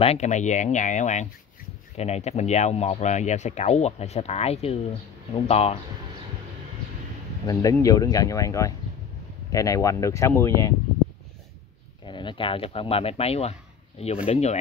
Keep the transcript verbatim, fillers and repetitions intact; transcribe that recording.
Bán cây mai vàng nhà các bạn. Cây này chắc mình giao một là giao xe cẩu hoặc là xe tải chứ cũng to. Mình đứng vô đứng gần cho bạn coi. Cây này hoành được sáu mươi nha. Cây này nó cao chắc khoảng ba mét mấy quá. Vô mình đứng vô bạn.